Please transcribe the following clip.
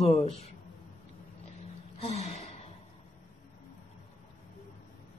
Olur.